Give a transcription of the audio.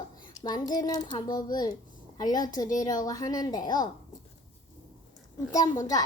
만드는 방법을 알려드리려고 하는데요. 일단 먼저.